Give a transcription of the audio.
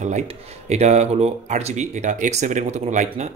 Light. এটা হলো RGB, এটা X7-এর মতো কোনো লাইট না।